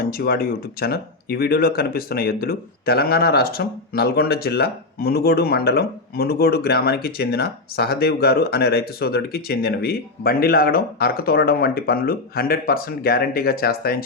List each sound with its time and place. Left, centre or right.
0.0 s speech: left